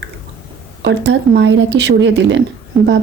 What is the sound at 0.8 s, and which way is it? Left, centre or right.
Speech, right.